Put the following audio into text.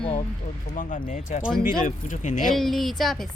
도망갔네. 제가 원종 준비를 부족했네요. 엘리자베스.